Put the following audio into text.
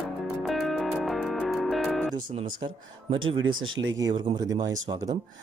ദിവസം നമസ്കാർ. മറ്റൊരു വീഡിയോ സെഷനിലേക്ക് ഏവർക്കും ഹൃദ്യമായ സ്വാഗതം.